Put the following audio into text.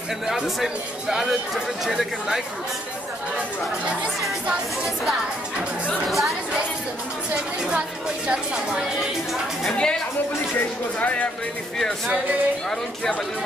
And the other different gender can like it. The industry results is just bad. A lot of racism, so think twice before you judge someone. I'm openly gay because I have no any fear, so I don't care about anyone.